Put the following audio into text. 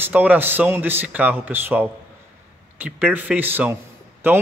Restauração desse carro, pessoal. Que perfeição. Então,